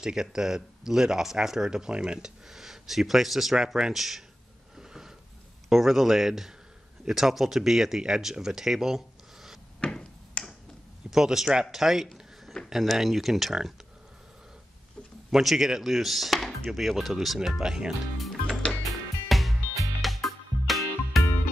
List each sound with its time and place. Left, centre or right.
0.0 s speech: centre
4.7 s a sound: centre
5.7 s speech: centre
9.8 s a sound: left
10.4 s finger snapping: left
11.1 s a man's voice: centre
15.3 s speech: centre
17.6 s speech: centre
19.2 s music: centre